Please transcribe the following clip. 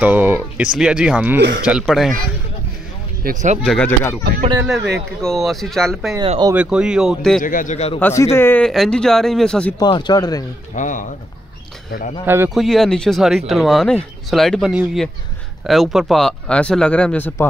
तो इसलिए जी हम चल पड़े हैं। एक सब जगह जगह रुकेंगे। अपने ले वेख के कहो, ਅਸੀਂ ਚੱਲ ਪਏ ਆ। ਉਹ ਵੇਖੋ ਜੀ, ਉਹ ਉੱਤੇ। जगह जगह। ਅਸੀਂ ਤੇ ਇੰਜ ਜਾ ਰਹੇ ਵੀ ਅਸੀਂ ਪਹਾੜ ਚੜ ਰਹੇ ਹਾਂ। हाँ, बड़ा ना। ਇਹ ਵੇਖੋ ਜੀ, ਇਹ नीचे सारी ढलवान है, स्लाइड बनी हुई है। ये ऊपर ऐसे लग रहा है जैसे पहाड़।